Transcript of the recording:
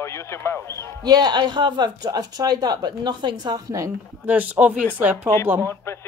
Use your mouse. Yeah, I have. I've tried that, but nothing's happening. There's obviously a problem.